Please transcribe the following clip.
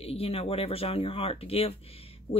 You know, whatever's on your heart to give.